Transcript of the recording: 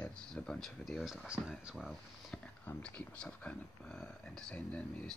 Edited a bunch of videos last night as well, to keep myself kind of entertained and amused.